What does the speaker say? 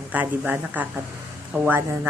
Di ba? Nakakatawa na.